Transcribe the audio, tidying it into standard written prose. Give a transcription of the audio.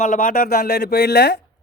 మళ్ళీ మాట్లాడతాను లేని పోయినలే.